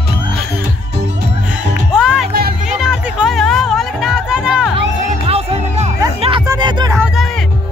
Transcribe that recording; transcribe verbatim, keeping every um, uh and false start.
ओइ, इनर्जी खोइ हो, अलिक नाच न। नाच न, यत्रो ठाउँ चाहिँ।